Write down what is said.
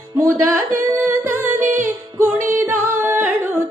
ಮುದದಿಂದಲೇ ಕುಣಿದಾಡುತ್ತ.